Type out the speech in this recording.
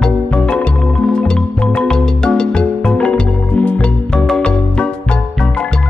(no speech)